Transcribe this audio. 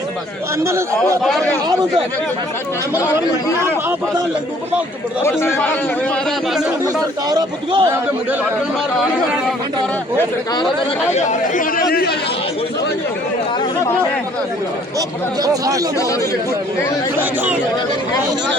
ایم ایل اے آ بندہ ایم ایل اے آ پردھان لنڈو پردھان پردھان ساڈی سرکار آ بدھو۔ سارے لنڈو۔